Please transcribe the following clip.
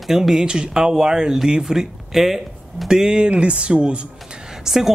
Ambiente ao ar livre é delicioso. Sem